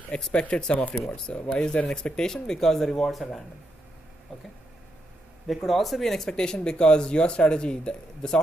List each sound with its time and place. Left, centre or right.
0.3 s speech: left; by 3.3 s centre
5.5 s speech: centre